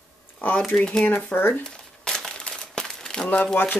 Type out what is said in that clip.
Audrey Hannaford. I love watching